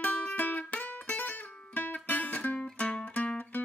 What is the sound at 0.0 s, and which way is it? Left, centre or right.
Music, left.